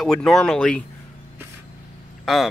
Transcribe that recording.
Would normally